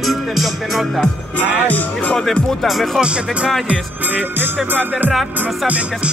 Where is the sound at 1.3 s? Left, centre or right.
Left.